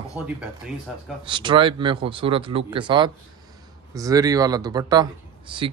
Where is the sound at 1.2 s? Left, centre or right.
Centre.